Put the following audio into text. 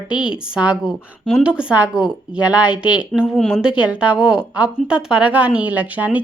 సాగు, ముందుకు సాగు. ఎలా అయితే నువ్వు ముందుకు వెళ్తావో అంత త్వరగా నీ లక్ష్యాన్ని.